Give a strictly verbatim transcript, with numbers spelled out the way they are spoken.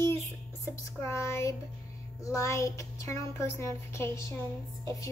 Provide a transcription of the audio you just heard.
Please subscribe, like, turn on post notifications if you.